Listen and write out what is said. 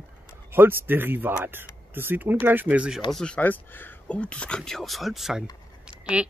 Holzderivat. Das sieht ungleichmäßig aus. Das heißt, oh, das könnte ja aus Holz sein.